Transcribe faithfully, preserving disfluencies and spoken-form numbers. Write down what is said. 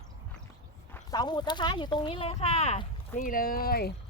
เสาหมุดนะคะ อยู่ตรงนี้เลยค่ะ นี่เลย